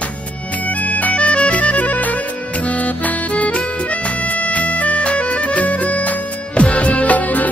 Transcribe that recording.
(no speech)